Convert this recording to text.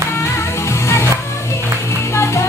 あの日に戻。